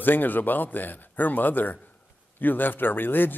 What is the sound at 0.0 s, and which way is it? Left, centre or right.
Speech, left.